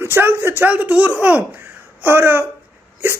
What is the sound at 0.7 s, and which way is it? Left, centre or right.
Speech, centre.